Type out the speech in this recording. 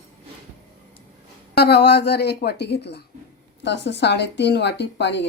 रवा जर एक वाटी घेतला तर असं 3.5 वाटी पाणी.